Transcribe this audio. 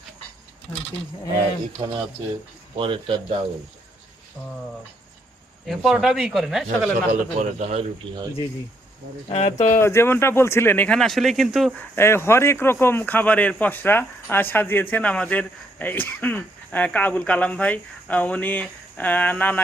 আর এখানে আছে পরেরটার ডাউল। পরোটা দিয়ে করে না সকালে? সকালে পরোটা হয়, রুটি হয়। জি জি। তো যেমনটা বলছিলেন, এখানে আসলে কিন্তু হরেক রকম খাবারের পসরা সাজিয়েছেন আমাদের এই, আবুল কালাম ভাই। উনি নানা।